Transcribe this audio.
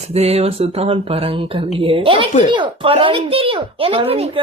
தேவசுதான் பரங்கவியே. எனக்கு தெரியும், எனக்கு தெரியும், எனக்கு தெரியும்.